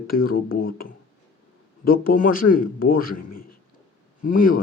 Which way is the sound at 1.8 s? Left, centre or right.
Left.